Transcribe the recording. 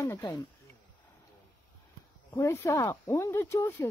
のタイム。これさ、温度調整。